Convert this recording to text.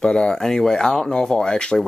But anyway, I don't know if I'll actually